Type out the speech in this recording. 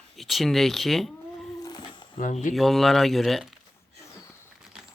İçindeki Lan git. yollara göre.